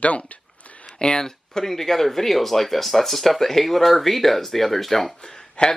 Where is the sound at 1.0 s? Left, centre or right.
Centre.